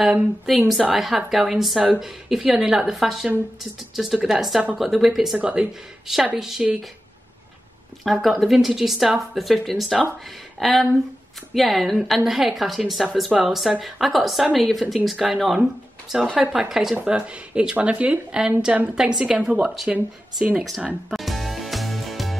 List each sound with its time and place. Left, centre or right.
0.0 s a woman's voice: centre
5.4 s a woman's voice: centre
8.0 s a woman's voice: centre
16.9 s a woman's voice: centre
18.9 s speech: centre
21.1 s music: centre